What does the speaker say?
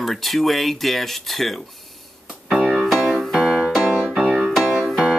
Number 2A-2.